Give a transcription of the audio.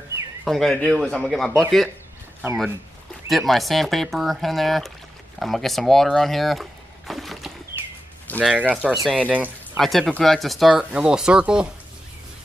What I'm gonna do is I'm gonna get my bucket. I'm gonna dip my sandpaper in there. I'm gonna get some water on here. And then I'm gonna start sanding. I typically like to start in a little circle.